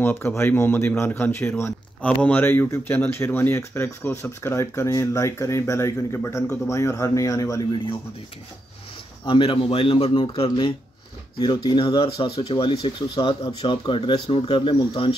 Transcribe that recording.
आपका भाई मोहम्मद इमरान खान शेरवानी। आप हमारे YouTube channel sherwani express को सब्सक्राइब करें, लाइक करें, बेल आइकन के बटन को दबाएं और हर नई आने वाली वीडियो को देखें। आप मेरा mobile number note कर लें 03744 107। आप शॉप का एड्रेस नोट कर लें, मुल्तान।